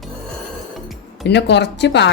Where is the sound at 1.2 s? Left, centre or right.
Left.